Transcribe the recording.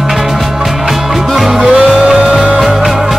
Little girl.